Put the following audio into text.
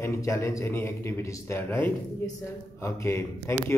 Any challenge, any activities there, right? Yes, sir. Okay, thank you.